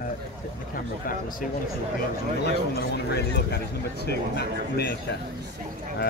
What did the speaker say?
Tip the camera back, we'll see one or two of the others. And the last one that I want to really look at is number 2, Map Maker.